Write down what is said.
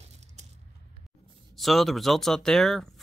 So the results out there.